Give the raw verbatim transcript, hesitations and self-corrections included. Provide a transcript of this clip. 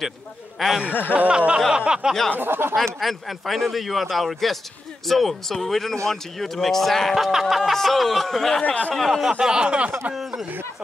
And yeah, yeah, and, and and finally you are our guest. So so we didn't want you to make sad. So.